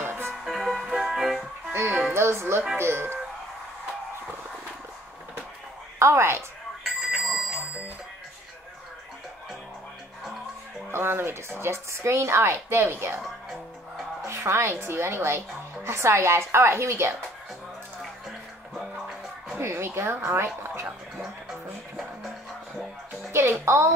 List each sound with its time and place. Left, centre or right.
0.0 s music: right
0.5 s music: centre
1.7 s music: right
2.1 s a woman's voice: right
5.9 s a woman's voice: right
6.8 s a sound: centre
10.9 s a woman's voice: right
14.2 s a woman's voice: right
19.6 s a woman's voice: right
21.2 s music: centre
23.6 s a woman's voice: right